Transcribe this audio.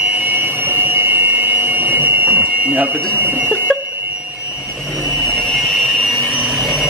Ini apa tuh?